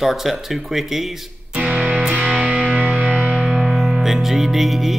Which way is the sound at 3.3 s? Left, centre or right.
Centre.